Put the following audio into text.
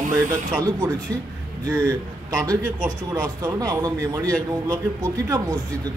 আমরা এটা চালু করেছি যে তাদেরকে কষ্ট করে আসতে হবে না, আমরা মেমারি ১ নম্বর ব্লকের প্রতিটা মসজিদে।